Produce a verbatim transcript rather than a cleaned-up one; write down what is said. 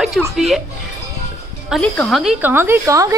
छुपी है। अरे कहाँ गई, कहाँ गई, कहाँ गई?